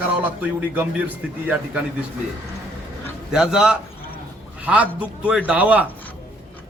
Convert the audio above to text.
करावा लागतो, एवढी गंभीर स्थिती या ठिकाणी दिसली. त्याचा हात दुखतोय डावा.